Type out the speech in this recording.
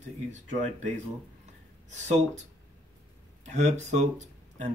To use dried basil, salt, herb salt, and